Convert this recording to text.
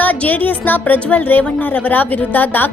ಜೆಡಿಎಸ್ನ ಪ್ರಜ್ವಲ್ ರೇವಣ್ಣರವರ ವಿರುದ್ಧ.